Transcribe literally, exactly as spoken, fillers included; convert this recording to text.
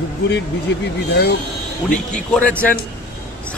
ধূপগুড়ির BJP বিধায়ক উনি কি করেছেন?